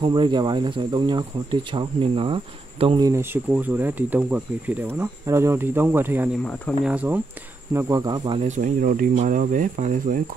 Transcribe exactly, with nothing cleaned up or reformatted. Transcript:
ခွန် break ကြပါလဲဆိုရင်သုံး ည ခွန် တစ် ခြောက် နှစ် ငါး သုံး လေးနဲ့ရှစ် ကိုးဆိုတဲ့ဒီသုံးကွက်ကလေးဖြစ်တယ်ပေါ့နော်။အဲ့တော့ကျွန်တော်ဒီသုံးကွက်ထဲကနေမှအထွက်များဆုံးနှစ်ကွက်ကဘာလဲဆိုရင်ကျွန်တော်ဒီမှာတော့ပဲဘာလဲဆိုရင်။